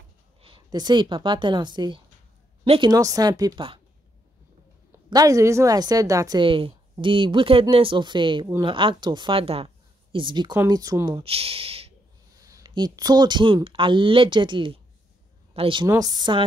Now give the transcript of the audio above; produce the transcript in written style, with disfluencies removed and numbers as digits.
They say him papa tell am say make e no sign paper. That is the reason why I said that the wickedness of una actor father is becoming too much. He told him allegedly that he should not sign.